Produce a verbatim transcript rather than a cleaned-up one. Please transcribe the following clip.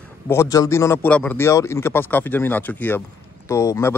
बहुत जल्दी इन्होंने पूरा भर दिया और इनके पास काफ़ी ज़मीन आ चुकी है अब। तो मैं।